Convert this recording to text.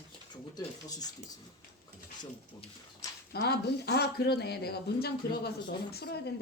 저거 때문에 풀었을 수도 있어요. 그 시험 범위. 아, 그러네. 내가 문장 들어가서 너는 풀어야 된다.